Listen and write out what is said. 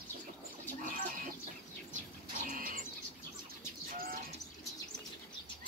(no speech)